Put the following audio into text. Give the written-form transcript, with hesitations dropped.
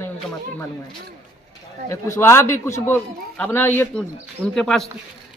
नहीं उनका मालूम है। कुशवाहा भी कुछ वो अपना ये उनके पास।